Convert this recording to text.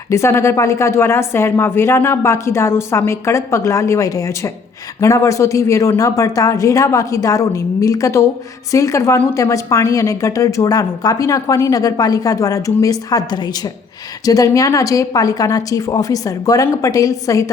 ડીસા નગરપાલિકા દ્વારા શહેરમાં વેરાના બાકીદારો સામે કડક પગલાં લેવાઈ રહ્યા છે. ઘણા વર્ષોથી વેરો ન ભરતા રેઢા બાકીદારોની મિલકતો સીલ કરવાનું તેમજ પાણી અને ગટર જોડાણો કાપી નાખવાની નગરપાલિકા દ્વારા ઝુંબેશ હાથ ધરાઈ છે. જે દરમિયાન આજે પાલિકાના ચીફ ઓફિસર ગૌરંગ પટેલ સહિત.